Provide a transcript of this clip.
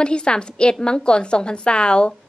ວັນທີ 31 ມັງກອນ 2020.